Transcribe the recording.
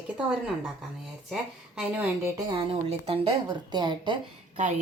തോരൻ ഉണ്ടാക്കാമെന്ന് വിചാരിച്ചേ. അതിന് വേണ്ടിയിട്ട് ഞാൻ ഉള്ളിത്തണ്ട് വൃത്തിയായിട്ട് കഴുകി.